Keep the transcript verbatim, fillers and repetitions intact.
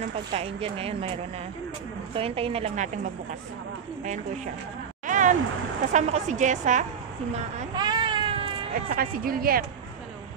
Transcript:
Ng pagkain dyan ngayon, mayroon na. So, hintayin na lang natin magbukas. Ayan po siya. And, kasama ko si Jessa, si Maan, at saka si Juliet.